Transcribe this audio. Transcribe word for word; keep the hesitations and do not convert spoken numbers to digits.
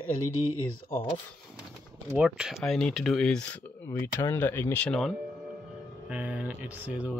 L E D is off. What I need to do is we turn the ignition on, and it says over.